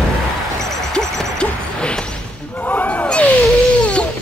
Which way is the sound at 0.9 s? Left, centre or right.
Centre.